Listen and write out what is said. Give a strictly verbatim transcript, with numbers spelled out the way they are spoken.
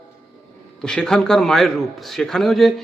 তো সেখানকার মায়ের রূপ, সেখানেও যে।